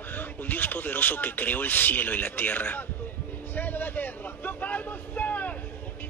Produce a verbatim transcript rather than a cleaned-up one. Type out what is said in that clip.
Un Dios poderoso que creó el cielo y la tierra.